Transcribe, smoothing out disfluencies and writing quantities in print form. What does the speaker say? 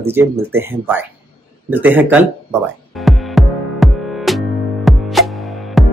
दीजिए। मिलते हैं, बाय। मिलते हैं कल, बाय बाय।